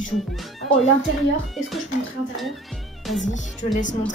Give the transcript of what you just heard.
Chou rouge. Oh, l'intérieur. Est-ce que je peux montrer l'intérieur? Vas-y, je te laisse montrer.